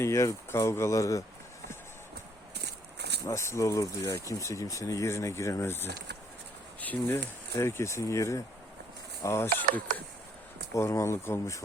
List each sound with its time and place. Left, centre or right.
0.0 s speech: left
3.2 s speech: left
7.5 s speech: left
10.8 s speech: left